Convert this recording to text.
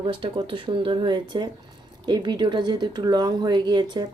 গাছটা কত সুন্দর হয়েছে। এই ভিডিওটা যেহেতু একটু লং হয়ে গিয়েছে।